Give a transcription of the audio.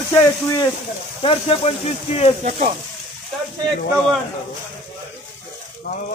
421, 425, 30, 451.